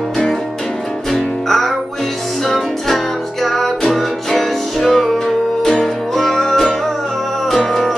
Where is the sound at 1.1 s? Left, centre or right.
Centre.